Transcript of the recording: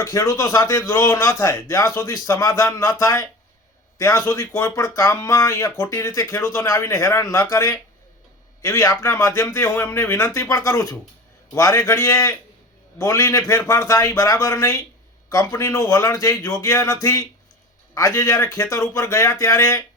ખેડૂતો સાથે દ્રોહ ન થાય, જ્યાં સુધી સમાધાન ન થાય ત્યાં સુધી કોઈ પણ કામમાં અહીંયા ખોટી રીતે ખેડૂતોને આવીને હેરાન ન કરે એવી આપના માધ્યમથી હું એમને વિનંતી પણ કરું છું. વારે ઘડીએ બોલીને ફેરફાર થાય એ બરાબર નહીં. કંપનીનું વલણ છે એ યોગ્ય નથી. આજે જ્યારે ખેતર ઉપર ગયા ત્યારે.